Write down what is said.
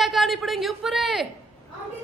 आनी पड़ेंगी ऊपर।